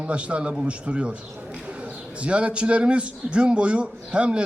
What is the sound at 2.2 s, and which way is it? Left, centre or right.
A man's voice, right.